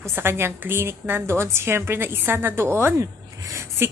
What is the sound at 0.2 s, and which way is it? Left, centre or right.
A woman's voice, right.